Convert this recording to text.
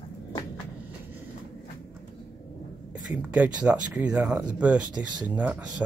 If you go to that screw there, there's burst discs in that, so.